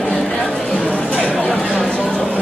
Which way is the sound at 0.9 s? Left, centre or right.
Left.